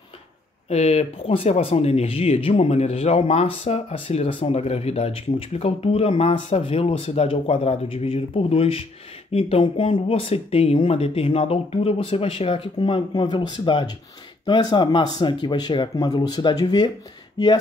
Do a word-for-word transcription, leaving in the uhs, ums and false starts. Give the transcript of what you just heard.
É, por conservação da energia, de uma maneira geral, massa, aceleração da gravidade que multiplica a altura, massa, velocidade ao quadrado dividido por dois. Então, quando você tem uma determinada altura, você vai chegar aqui com uma, com uma velocidade. Então, essa maçã aqui vai chegar com uma velocidade V e essa